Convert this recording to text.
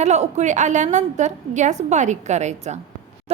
उकळी आल्यानंतर गॅस बारीक करायचा.